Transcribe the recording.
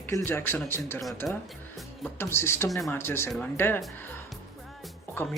Michael Jackson వచ్చిన తర్వాత మొత్తం సిస్టమ్నే మార్చేశాడు. అంటే ఒక